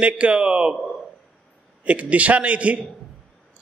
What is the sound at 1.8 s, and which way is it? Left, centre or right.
Speech, right.